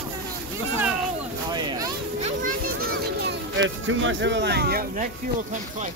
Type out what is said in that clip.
Oh yeah. I want to do it again. It's too much of a line. Yeah, next year we'll come twice.